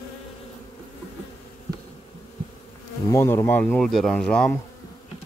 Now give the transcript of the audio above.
În mod normal nu-l deranjam.